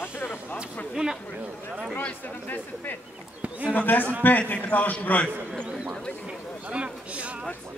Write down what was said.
Broj 75. 75 je kataloški broj.